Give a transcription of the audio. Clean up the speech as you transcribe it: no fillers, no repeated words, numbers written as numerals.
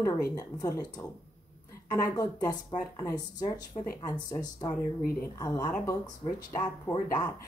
The little. And I got desperate and I searched for the answers, started reading a lot of books, Rich Dad, Poor Dad.